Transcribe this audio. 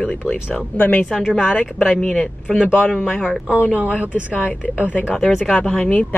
Really believe so. That may sound dramatic, but I mean it from the bottom of my heart. Oh no, I hope this guy, oh thank God, there was a guy behind me.